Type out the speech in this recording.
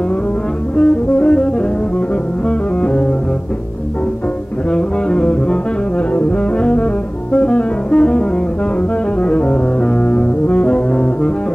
(no speech)